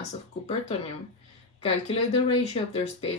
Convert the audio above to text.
Of Cubertonium, calculate the ratio of their space